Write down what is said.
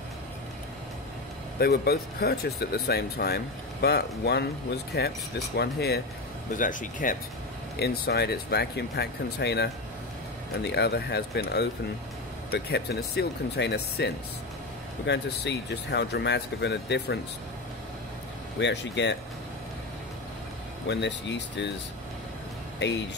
They were both purchased at the same time, but one was kept, this one here was actually kept inside its vacuum packed container, and the other has been open but kept in a sealed container since. We're going to see just how dramatic of a difference we actually get when this yeast is aged.